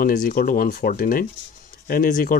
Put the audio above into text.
Is equal to 149, n is equal